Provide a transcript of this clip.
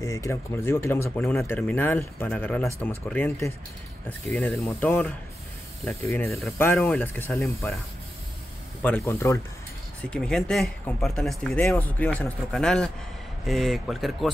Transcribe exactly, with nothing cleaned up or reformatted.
Eh, como les digo, aquí le vamos a poner una terminal para agarrar las tomas corrientes, las que viene del motor, la que viene del reparo y las que salen para, para el control. Así que, mi gente, compartan este video, suscríbanse a nuestro canal, eh, cualquier cosa.